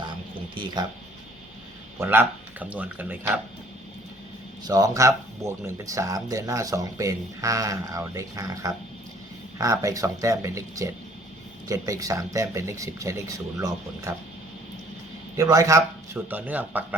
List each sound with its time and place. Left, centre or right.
0.5 s speech: centre
2.0 s speech: centre
4.6 s speech: centre
15.4 s speech: centre